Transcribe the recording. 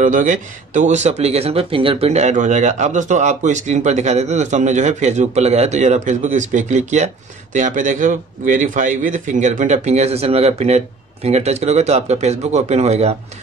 दोगे तो उस एप्लीकेशन पर फिंगरप्रिंट ऐड हो जाएगा। अब दोस्तों आपको स्क्रीन पर दिखा देते हैं। दोस्तों हमने जो है फेसबुक पर लगाया, तो ये रहा फेसबुक, इस पर क्लिक किया तो यहाँ पे देखो verify with fingerprint. आप फिंगर सेंसर में अगर फिंगर टच करोगे तो आपका फेसबुक ओपन होएगा।